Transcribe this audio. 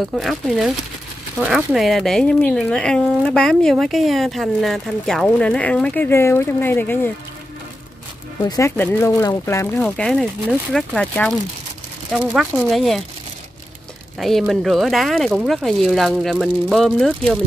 Con ốc này nữa, con ốc này là để giống như là nó ăn, nó bám vô mấy cái thành chậu nè, nó ăn mấy cái rêu ở trong đây nè cả nhà. Mình xác định luôn là một làm cái hồ cá này nước rất là trong, trong vắt luôn cả nhà. Tại vì mình rửa đá này cũng rất là nhiều lần rồi, mình bơm nước vô mình.